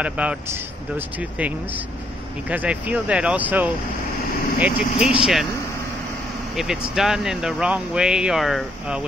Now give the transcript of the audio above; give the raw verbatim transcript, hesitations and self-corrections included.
About those two things because I feel that also education, if it's done in the wrong way or uh,